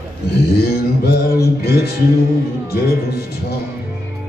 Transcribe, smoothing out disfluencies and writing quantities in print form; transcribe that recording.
Ain't nobody bitching on your devil's tongue.